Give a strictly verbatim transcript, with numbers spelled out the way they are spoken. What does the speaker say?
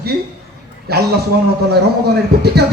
কি? আল্লাহ সুবহানাহু ওয়া তাআলা রমাদানের প্রতিটা।